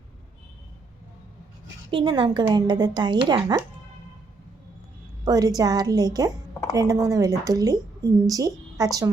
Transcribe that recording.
പിന്നെ നമുക്ക് വേണ്ടത് തൈരാണ്. ഒരു ജാറിലേക്ക് 2-3 വെളുത്തുള്ളി, ഇഞ്ചി, പച്ചമുളക്.